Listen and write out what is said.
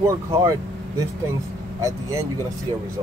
Work hard, these things, at the end, you're going to see a result.